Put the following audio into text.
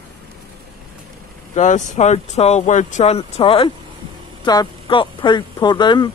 There's Hotel Regente. They've got people in,